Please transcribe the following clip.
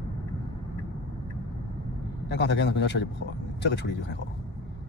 像刚才跟的公交车就不好，这个处理就很好。